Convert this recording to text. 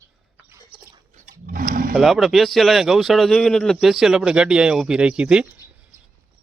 એટલે આપણે સ્પેશિયલ અહીંયા ગૌશાળા જોઈ ને, એટલે સ્પેશિયલ આપણે ગાડી અહીંયા ઊભી રાખી હતી.